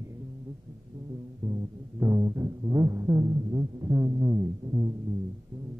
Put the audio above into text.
Don't listen to me.